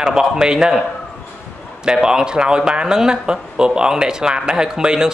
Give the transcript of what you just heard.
របស់ក្មេងហ្នឹងដែលព្រះអង្គឆ្លើយបានហ្នឹងណា ព្រោះព្រះអង្គអ្នកឆ្លាតដែរ ហើយក្មេងហ្នឹង។